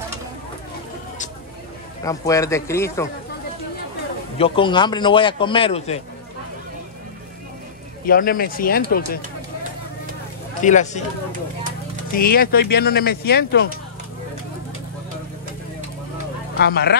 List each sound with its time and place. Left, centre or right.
2.0 s a man's voice: centre
4.4 s a man's voice: centre
8.0 s speech: left
10.6 s speech: centre
12.1 s speech: left
16.5 s speech: left